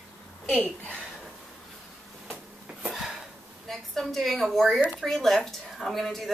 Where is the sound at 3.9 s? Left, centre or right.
Centre.